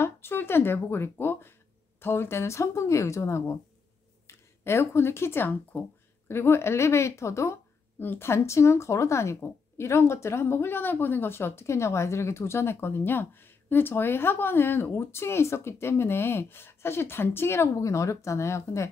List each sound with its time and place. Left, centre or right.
0.0 s speech: left